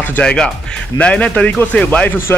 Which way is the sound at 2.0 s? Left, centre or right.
Left.